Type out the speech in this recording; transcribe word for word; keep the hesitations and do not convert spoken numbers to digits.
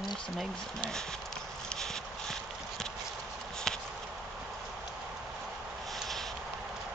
There's some eggs in there.